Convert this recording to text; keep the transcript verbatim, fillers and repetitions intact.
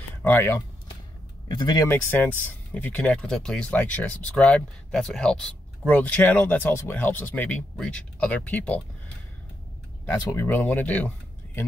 All right, y'all. If the video makes sense, if you connect with it, please like, share, subscribe. That's what helps grow the channel. That's also what helps us maybe reach other people. That's what we really want to do.